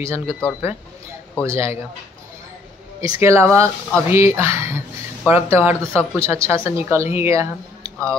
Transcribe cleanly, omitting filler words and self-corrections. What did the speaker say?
Revision के तौर पे हो जाएगा। इसके अलावा अभी पर्व त्यौहार तो सब कुछ अच्छा से निकल ही गया है।